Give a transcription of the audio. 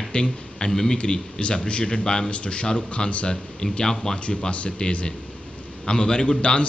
Acting and mimicry is appreciated by Mr. Shah Rukh Khan sir in Kya Paanchvi Pass Se Tez Hain. I'm a very good dancer.